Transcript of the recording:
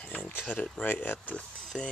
And cut it right at the thing.